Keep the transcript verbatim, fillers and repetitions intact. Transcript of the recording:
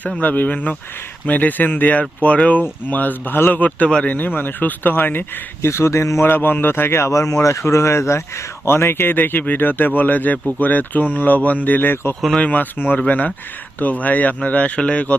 আমরা বিভিন্ন মেডিসিন দেওয়ার পরেও মাছ ভালো করতে পারিনি, মানে সুস্থ হয়নি। কিছুদিন মরা বন্ধ থাকে, আবার মরা শুরু হয়ে যায়। অনেকেই দেখি ভিডিওতে বলে যে পুকুরে চুন লবণ দিলে কখনোই মাছ মরবে না। তো ভাই, আপনারা আসলে।